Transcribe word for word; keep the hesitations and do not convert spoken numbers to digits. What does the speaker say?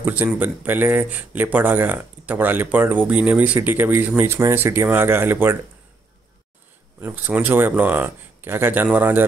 कुछ दिन पहले लेपर्ड आ गया, इतना बड़ा लेपर्ड, वो भी इन्हें भी सिटी के बीच बीच में सिटी में आ गया लेपर्ड। मतलब सोचो भाई आप लोग क्या क्या जानवर आ जा।